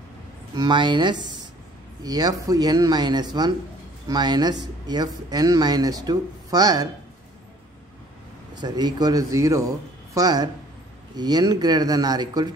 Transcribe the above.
Minus fn minus 1 minus fn minus 2 for, sorry, equal to 0 for n greater than or equal to.